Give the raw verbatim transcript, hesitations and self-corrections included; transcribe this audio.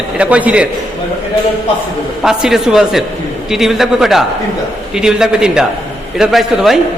এটা কয় সিটের? এটা হলো পাঁচ সিটের। পাঁচ সিটের সোফা সেট। টি টেবিল থাকবে কয়টা? তিনটা। টি টেবিল থাকবে তিনটা। এটার প্রাইস কত ভাই?